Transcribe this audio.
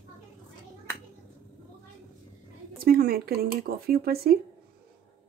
इसमें हम ऐड करेंगे कॉफ़ी ऊपर से।